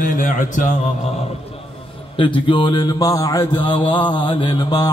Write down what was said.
العتاب، تقول الما عدها والي الما.